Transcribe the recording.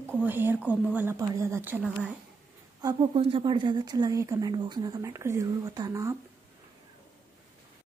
को hair comb वाला part ज़्यादा अच्छा लगा है। आपको कौन सा पार्ट ज़्यादा अच्छा लगा है कमेंट बॉक्स में कमेंट कर ज़रूर बताना आप।